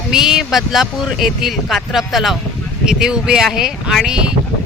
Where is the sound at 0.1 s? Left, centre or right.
Centre.